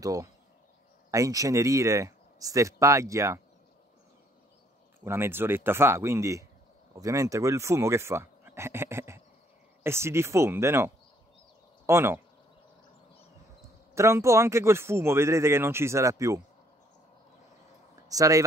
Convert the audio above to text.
A incenerire sterpaglia una mezz'oretta fa, quindi ovviamente quel fumo che fa? E si diffonde, no? O no? Tra un po' anche quel fumo vedrete che non ci sarà più. Sarà.